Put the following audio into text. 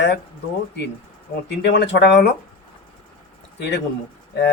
1 2 3, এবং তিনটে মানে 6 টাকা হলো। তো এটা গুনবো।